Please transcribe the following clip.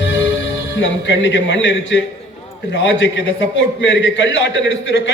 ನಮ್ ಕಣ್ಣಿಗೆ ಮಣ್ಣೆರಚಿ ರಾಜಕೀಯದ ಸಪೋರ್ಟ್ ಮೇರೆಗೆ ಕಳ್ಳಾಟ ನಡೆಸ್ತಿರೋ.